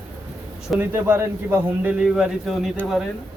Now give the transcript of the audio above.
নিতে পারেন কিংবা হোম ডেলিভারিতেও নিতে পারেন।